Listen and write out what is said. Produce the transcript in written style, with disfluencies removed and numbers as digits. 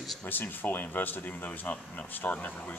He seems fully invested, even though he's not starting every week.